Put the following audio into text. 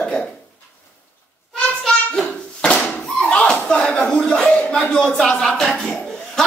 Gyerekek? Kecske! Azt a heve húrja, 7 meg 800-át neki!